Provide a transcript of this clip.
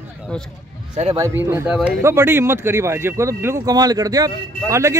नमस्कार। सर भाई बीन नेता भाई। तो बड़ी हिम्मत करी भाई जी, आपको तो बिल्कुल कमाल कर दिया, अलग ही।